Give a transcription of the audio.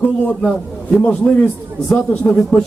Холодна і можливість затишно відпочити.